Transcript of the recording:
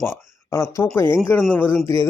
ஆனால் தூக்கம் எங்கேருந்து வருதுன்னு தெரியாது.